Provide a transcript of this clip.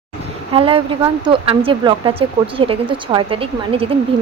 Hello everyone, তো আমি যে ব্লগটা চেক করছি সেটা কিন্তু 6 তারিখ, মানে যেদিন ভীম।